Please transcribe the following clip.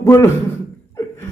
Bul.